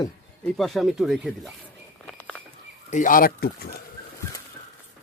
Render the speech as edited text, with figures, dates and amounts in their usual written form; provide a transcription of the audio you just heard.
এই পাশে আমি একটু রেখে দিলাম এই আর এক টুকরো।